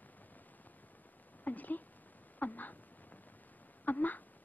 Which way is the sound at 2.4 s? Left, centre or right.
Left.